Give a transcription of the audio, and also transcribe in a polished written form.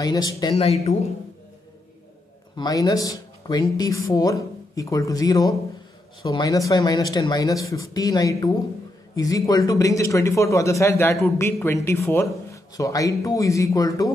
Minus 10 I2 minus 24 equal to 0. So minus 5 minus 10 minus 15 I2 is equal to, bring this 24 to other side, that would be 24. So I2 is equal to